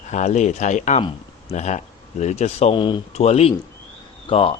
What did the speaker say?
Harley Triumph นะฮะหรือจะทรง touring ก็